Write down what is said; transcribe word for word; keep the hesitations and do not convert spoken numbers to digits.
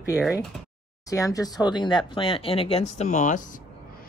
Apiary. See, I'm just holding that plant in against the moss.